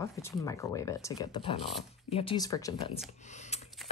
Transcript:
You have to microwave it to get the pen off. You have to use friction pens.